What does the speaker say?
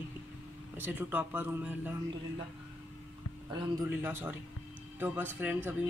वैसे तो टॉपर हूँ मैं, अल्हम्दुलिल्लाह अल्हम्दुलिल्लाह सॉरी। तो बस फ्रेंड्स अभी।